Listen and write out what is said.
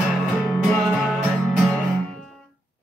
One.